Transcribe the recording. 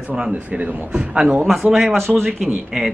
そうなんですけれども、まあ、その辺は正直に、